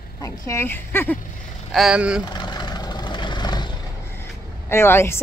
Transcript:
Thank you. Anyway,